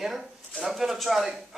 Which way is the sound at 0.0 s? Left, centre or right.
Centre.